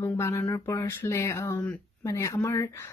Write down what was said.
এবং বানানোর পর আসলে মানে আমার।